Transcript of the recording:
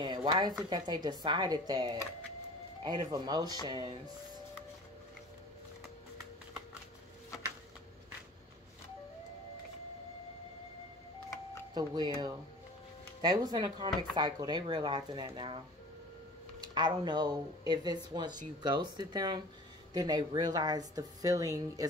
Why is it that they decided that? Eight of Emotions. The Wheel. They was in a karmic cycle. They realizing that now. I don't know if it's once you ghosted them, then they realized the feeling is